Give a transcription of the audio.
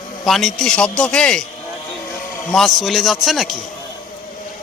পানিতে শব্দ পেয়ে মাছ চলে যাচ্ছে নাকি?